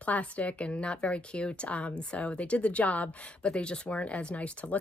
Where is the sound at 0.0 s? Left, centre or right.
Left.